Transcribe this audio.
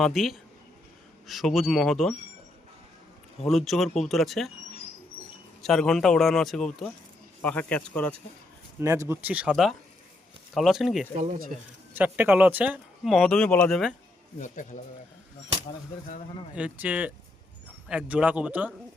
মাদি সবুজ মহদম, হলুদ চোখের কবুতর আছে, 4 ঘন্টা ওড়ানো আছে কবুতর, পাখা ক্যাচ করা আছে, ন্যাচ গুচ্ছি সাদা, কালো আছে নাকি? কালো আছে। চারটে কালো আছে, মহদমই বলা যাবে। এই হচ্ছে এক জোড়া কবুতর।